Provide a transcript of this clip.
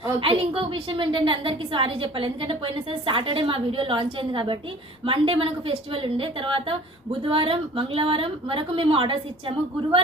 And ఇంకొక విషయం ఏంటంటే అందరికీ సారీ చెప్పాలి, ఎందుకంటే పోయినసారి సాటర్డే మా వీడియో లాంచ్ అయింది కాబట్టి మండే మనకు ఫెస్టివల్ ఉండే, తర్వాత బుధవారం మంగళవారం వరకు మేము ఆర్డర్స్ ఇచ్చాము. గురువారం.